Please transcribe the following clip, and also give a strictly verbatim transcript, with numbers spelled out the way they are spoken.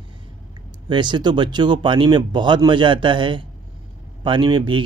वैसे तो बच्चों को पानी में बहुत मज़ा आता है, पानी में भीग।